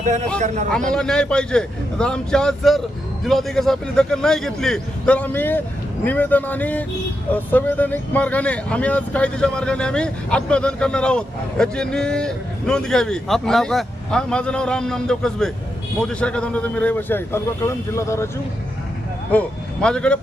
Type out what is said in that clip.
आम्हाला न्याय पाहिजे. जर आमची आज जर जिल्हाधिकारी साहेबांनी दखल नाही घेतली तर आम्ही निवेदन आणि संवैधानिक मार्गाने आम्ही आज कायद्याच्या मार्गाने आम्ही आत्मदहन करणार आहोत, याची यांनी नोंद घ्यावी. आपलं नाव काय? हा, माझं नाव राम नामदेव कसबे, मोदी शाखा मी रहिवासी आहे, तालुका कळंब, जिल्हा धाराशिव. हो, माझ्याकडे.